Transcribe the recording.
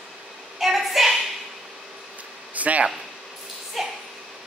Emmett, sit! Snap. Sit.